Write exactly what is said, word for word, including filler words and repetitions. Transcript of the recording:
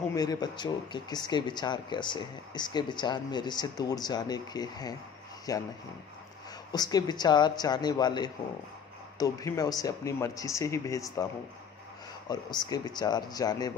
हूँ मेरे बच्चों कि किसके विचार कैसे हैं, इसके विचार मेरे से दूर जाने के हैं या नहीं। उसके विचार जाने वाले हों तो भी मैं उसे अपनी मर्जी से ही भेजता हूँ, और उसके विचार जाने।